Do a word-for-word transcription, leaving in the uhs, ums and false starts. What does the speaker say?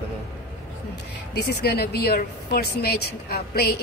This is gonna be your first match uh, play.